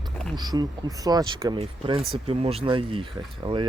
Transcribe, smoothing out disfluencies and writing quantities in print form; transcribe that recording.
Кушаю кусачками і в принципі можна їхати. Але